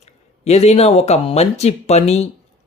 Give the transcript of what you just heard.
ఏదైనా ఒక మంచి పని.